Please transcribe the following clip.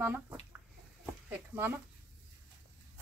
Mama. Pick, mama.